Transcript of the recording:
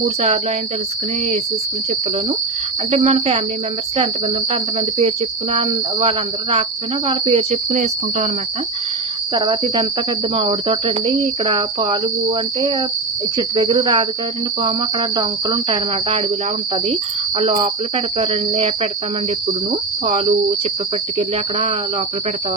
3 సార్లు ఆయన తెలుసుకుని వేసేసుకుని చెప్పలేను. అంటే మన ఫ్యామిలీ మెంబర్స్లో ఎంతమంది ఉంటే అంతమంది పేరు చెప్పుకుని, వాళ్ళందరూ రాకపోయినా వాళ్ళ పేరు చెప్పుకుని వేసుకుంటాం అనమాట. తర్వాత ఇదంతా పెద్ద మామిడి తోట అండి. ఇక్కడ పాలు అంటే చెట్టు దగ్గర రాదు కదండి పాము, అక్కడ డొంకలు ఉంటాయన్నమాట, అడవిలా ఉంటుంది. ఆ లోపల పెడతారండి, పెడతామండి ఎప్పుడును పాలు చెప్ప పట్టుకెళ్ళి అక్కడ లోపల పెడతాం.